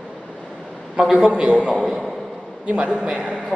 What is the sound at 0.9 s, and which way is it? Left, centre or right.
A woman's voice, centre.